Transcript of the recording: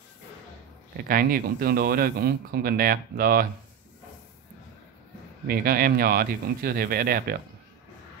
Cái cánh thì cũng tương đối thôi, cũng không cần đẹp rồi. Vì các em nhỏ thì cũng chưa thể vẽ đẹp được.